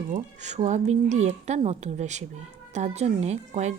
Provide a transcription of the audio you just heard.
Soybean দিয়ে একটা নতুন রেসিপি। তার জন্যে কয়েক।